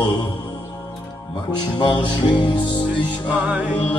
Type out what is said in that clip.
Manchmal schließ ich.